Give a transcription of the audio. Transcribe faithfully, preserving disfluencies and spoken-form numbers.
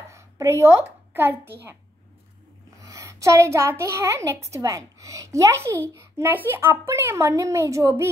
प्रयोग करती हैं। चले जाते हैं नेक्स्ट वन। यही नहीं अपने मन में जो भी।